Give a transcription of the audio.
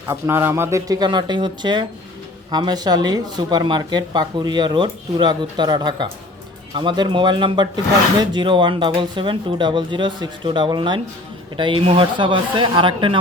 আপনার আমাদের ঠিকানাটি হচ্ছে হামেশ Ali super market, Pakuria road, Turag, Uttara, Dhaka. আমাদের মোবাইল নাম্বারটি থাকবে 01772006299। এটা ইমো হোয়াটসঅ্যাপ আছে। আর একটা।